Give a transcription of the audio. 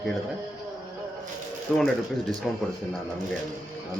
ಕೇಳಿದ್ರೆ ₹200 ಡಿಸ್ಕೌಂಟ್ ಕೊಡಿಸ್ತೀನಿ ನಾನು ನಮಗೆ. ನಾನು.